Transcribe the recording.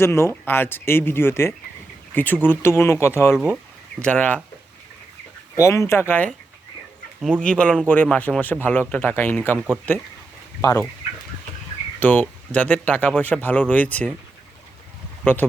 জন্য আজ এই ভিডিওতে কিছু গুরুত্বপূর্ণ কথা বলবো, যারা কম টাকায় মুরগি পালন করে মাসে মাসে ভালো একটা টাকা ইনকাম করতে পারো। তো যাদের টাকা পয়সা ভালো রয়েছে, প্রথম।